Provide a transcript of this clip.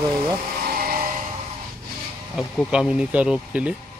रहेगा आपको कामिनी का रोग के लिए।